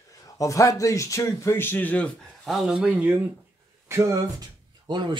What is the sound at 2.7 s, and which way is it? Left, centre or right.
Speech, centre.